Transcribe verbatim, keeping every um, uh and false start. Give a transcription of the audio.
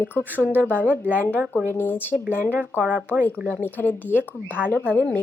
খুব সুন্দরভাবে ব্লেন্ডার করে নিয়েছি। ব্লেন্ডার করার পর এগুলো আমি এখানে দিয়ে খুব ভালোভাবে।